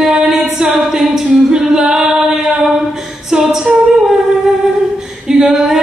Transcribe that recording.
I need something to rely on. So tell me when you're gonna let.